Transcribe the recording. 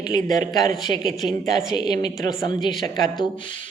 એટલી દરકાર છે કે ચિંતા છે એ મિત્રો સમજી શકાતું.